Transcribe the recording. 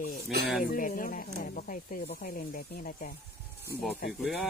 แม่น เล่นแบบนี้ละจ้ะบ่ค่อยซื้อบ่ค่อยเล่นแบบนี้ละจ้ะ มันบอกถือเรือ